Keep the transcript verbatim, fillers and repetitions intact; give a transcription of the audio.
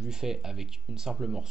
Lui fait avec une simple morsure.